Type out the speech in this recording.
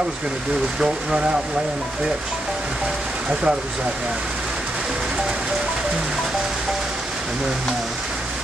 I was going to do was go run out and lay in a ditch. I thought it was that bad. And then.